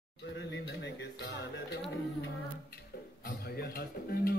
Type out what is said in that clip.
ಬರಲಿ ನನಗೆ ಸಾಲದಮ್ಮ ಅಭಯ ಹಸ್ತನು.